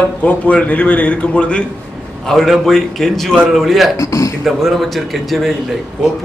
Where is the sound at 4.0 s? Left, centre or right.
Left.